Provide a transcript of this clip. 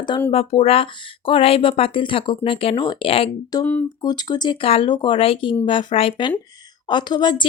বা পোড়া কড়াই বা পাতিল থাকুক না কেন, একদম কুচকুচে কালো কড়াই কিংবা ফ্রাই প্যান অথবা যে